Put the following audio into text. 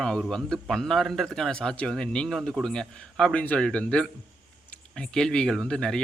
அவர் வந்து பண்ணாருன்றதுக்கான சாட்சியை வந்து நீங்கள் வந்து கொடுங்க அப்படின்னு சொல்லிட்டு வந்து கேள்விகள் வந்து நிறைய.